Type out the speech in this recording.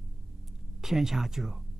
天下就。